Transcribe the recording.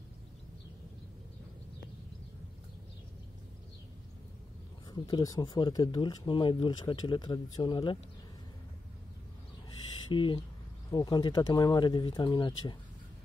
Fructele sunt foarte dulci, mult mai dulci ca cele tradiționale și o cantitate mai mare de vitamina C.